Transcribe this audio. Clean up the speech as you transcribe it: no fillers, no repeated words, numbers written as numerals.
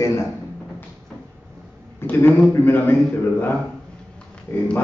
Y tenemos primeramente, ¿verdad?